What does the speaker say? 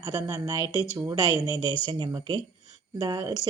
അത് നന്നായിട്ട് ചൂടായി വന്നതിന് ശേഷം നമുക്ക് ഇതാ ഒരു.